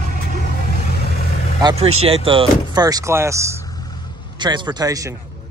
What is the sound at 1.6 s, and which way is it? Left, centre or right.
Speech, centre.